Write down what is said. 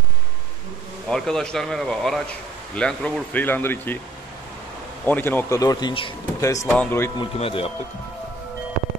Arkadaşlar merhaba. Araç Land Rover Freelander 2 12.4 inç Tesla Android Multimedya yaptık.